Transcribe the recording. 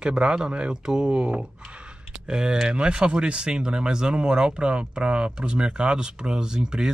Quebrada, né? Eu tô não é favorecendo, né? Mas dando moral para os mercados, para as empresas.